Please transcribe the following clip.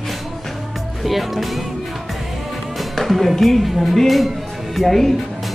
Y ya está. Y aquí también, y ahí.